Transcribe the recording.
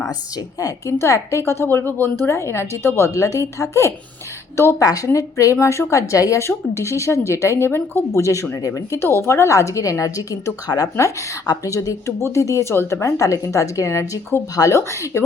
আসছে। হ্যাঁ, কিন্তু একটাই কথা বলবো বন্ধুরা, এনার্জি তো বদলাতেই থাকে। তো প্যাশনেট প্রেম আসুক আর যাই আসুক, ডিসিশন যেটাই নেবেন খুব বুঝে শুনে নেবেন। কিন্তু ওভারঅল আজকের এনার্জি কিন্তু খারাপ নয়। আপনি যদি একটু বুদ্ধি দিয়ে চলতে পারেন তাহলে কিন্তু আজকের এনার্জি খুব ভালো। এবং